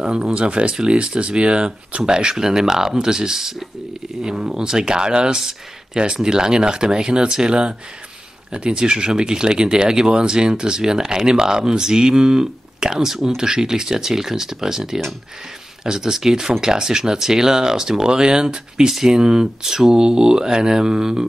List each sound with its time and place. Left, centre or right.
0.0 s speech: right
2.0 s speech: centre